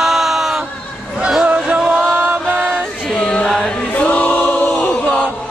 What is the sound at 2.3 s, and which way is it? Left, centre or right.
Music, right.